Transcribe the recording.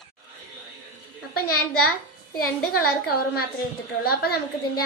അപ്പം ഞാനിതാ രണ്ട് കളർ കവർ മാത്രമേ എടുത്തിട്ടുള്ളൂ. അപ്പം നമുക്കിതിന്റെ